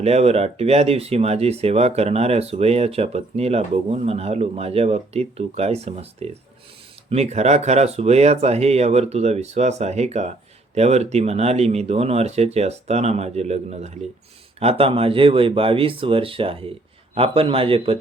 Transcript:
झाल्यावर आठव्या दिवशी माझी सेवा करणाऱ्या सुबय्याच्या पत्नीला बघून म्हणालो, माझ्या बाबतीत तू काय समजतेस? मी खरा खरा सुबय्याच आहे यावर तुझा विश्वास आहे का? त्यावर ती म्हणाली, मी 2 वर्षाचे असताना माझे लग्न झाले. आता माझे वय 22 वर्ष आहे. आपण माझे पती.